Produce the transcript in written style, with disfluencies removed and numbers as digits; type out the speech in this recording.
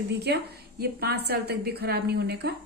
भी क्या, ये 5 साल तक भी खराब नहीं होने का।